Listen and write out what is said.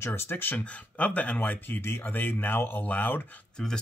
Jurisdiction of the NYPD. Are they now allowed through this